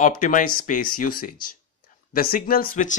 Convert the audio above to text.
Optimize space usage. The signal switching